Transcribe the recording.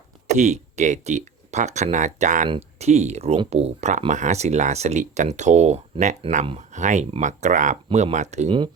ที่เกจิพระคณาจารย์ที่หลวงปู่พระมหาศิลาสิริจันโทแนะนำให้มากราบเมื่อมาถึง